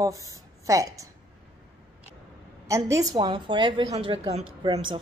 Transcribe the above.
Of fat. And this one, for every 100 grams of